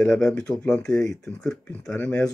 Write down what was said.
Ben bir toplantıya gittim. 40 bin tane mezun.